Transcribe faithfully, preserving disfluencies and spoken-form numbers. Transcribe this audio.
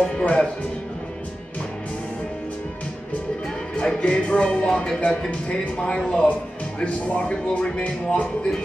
Grasses. I gave her a locket that contained my love. This locket will remain locked in.